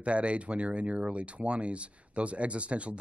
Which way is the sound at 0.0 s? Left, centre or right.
Right.